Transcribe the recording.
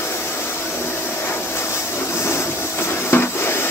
(no speech)